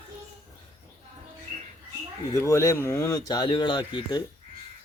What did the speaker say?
ഇതുപോലെ 3 ചാലുകളാക്കിയിട്ട്.